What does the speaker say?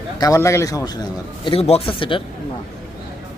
Cover লাগালে সমস্যা নেই আমার। এটা কি বক্স আছে এটার? না।